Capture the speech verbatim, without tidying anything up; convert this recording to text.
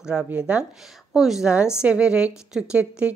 Kurabiyeden. O yüzden severek tükettik.